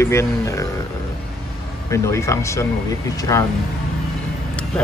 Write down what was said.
មាន menu function របស់វាគឺច្រើន។